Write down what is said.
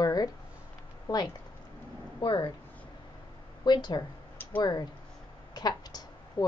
Word. Length. Word. Winter. Word. Kept.